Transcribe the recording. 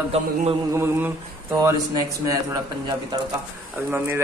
तो और स्नैक्स में है थोड़ा पंजाबी तड़का। अभी मम्मी।